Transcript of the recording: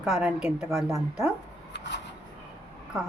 కారానికి ఎంత కావాలో అంత.